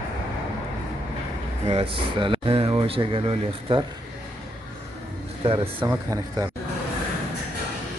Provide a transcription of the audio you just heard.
يا سلام. أول شيء قالوا لي اختار السمك، هنختار.